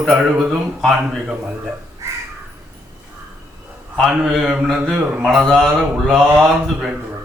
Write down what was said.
அழுவதும் ஆன்மீகம் அல்ல. ஆன்மீகம் என்பது ஒரு மனதார உள்ளார்ந்து வேண்டுவது.